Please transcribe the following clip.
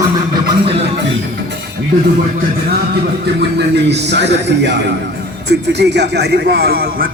Parliament മണ്ഡലത്തിൽ ഇടതുപക്ഷ ജനാധിപത്യ മുന്നണി സാരഥിയായി ചുറ്റിക അരിവാൾ.